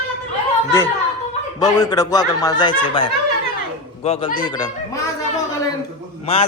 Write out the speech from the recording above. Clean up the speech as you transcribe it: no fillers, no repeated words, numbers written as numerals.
दे बघू इकडं गॉगल, मला जायचंय बाहेर. गॉगल दे इकडं. माझा गॉगल आहे. माझा.